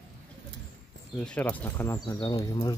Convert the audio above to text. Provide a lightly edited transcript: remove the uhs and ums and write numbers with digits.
Еще раз на канатной дороге можно.